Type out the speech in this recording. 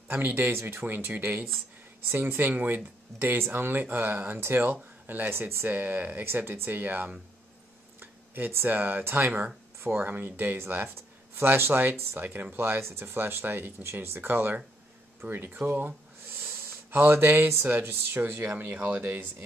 How many days between 2 dates. Same thing with days only until, unless it's except it's a timer for how many days left. Flashlights, like it implies, it's a flashlight. You can change the color. Pretty cool. Holidays, so that just shows you how many holidays.